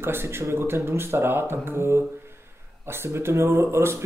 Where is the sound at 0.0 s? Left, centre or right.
Right.